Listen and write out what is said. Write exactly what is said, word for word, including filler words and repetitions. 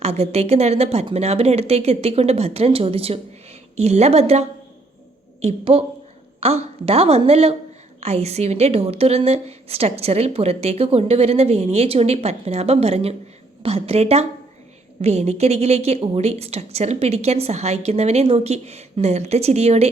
അകത്തേക്ക് നടന്ന പത്മനാഭനടുത്തേക്ക് എത്തിക്കൊണ്ട് ഭദ്രൻ ചോദിച്ചു. ഇല്ല ഭദ്ര, ഇപ്പോ. ആ ദാ വന്നല്ലോ. ഐ സിയുവിൻ്റെ ഡോർ തുറന്ന് സ്ട്രക്ചറിൽ പുറത്തേക്ക് കൊണ്ടുവരുന്ന വേണിയെ ചൂണ്ടി പത്മനാഭൻ പറഞ്ഞു. ഭദ്രേട്ടാ. വേണിക്കരികിലേക്ക് ഓടി സ്ട്രക്ചറിൽ പിടിക്കാൻ സഹായിക്കുന്നവനെ നോക്കി നേർത്ത ചിരിയോടെ.